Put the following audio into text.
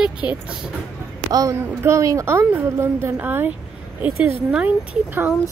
Tickets on going on the London Eye, it is £90.